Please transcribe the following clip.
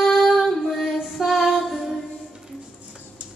My father.